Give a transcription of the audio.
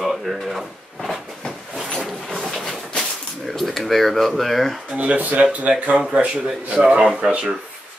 Out here, yeah. There's the conveyor belt there. And lifts it up to that cone crusher that you saw. And the cone crusher.